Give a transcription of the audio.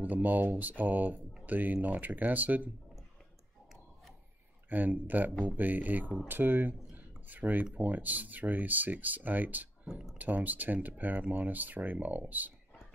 The moles of the nitric acid, and that will be equal to 3.368 times 10 to the power of minus 3 moles.